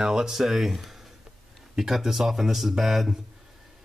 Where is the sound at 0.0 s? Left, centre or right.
Centre.